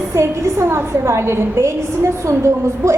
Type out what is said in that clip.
Sevgili sanatseverlerin beğenisine sunduğumuz bu